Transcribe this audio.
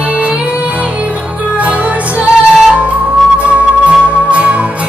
Even closer.